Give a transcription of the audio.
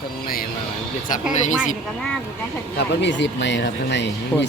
ข้างในมาเป็นซับข้างในมีสิบ ก็งามอยู่นะ ครับมันมีสิบในครับข้างในมันมี